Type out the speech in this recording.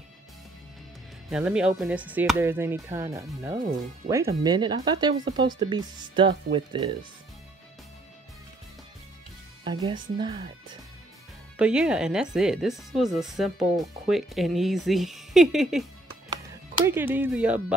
Now let me open this and see if there's any kind of, no, wait a minute. I thought there was supposed to be stuff with this. I guess not. But yeah, and that's it. This was a simple, quick and easy, quick and easy unboxing.